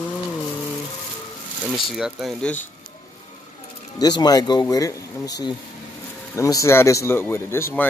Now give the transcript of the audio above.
Let me see. I think this might go with it. Let me see. Let me see how this look with it. This might.